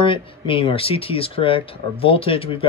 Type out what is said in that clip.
Meaning our CT is correct, our voltage we've got.